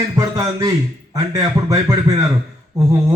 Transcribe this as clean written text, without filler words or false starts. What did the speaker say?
పడుతుంది అంటే అప్పుడు భయపడిపోయినారు. ఓహో,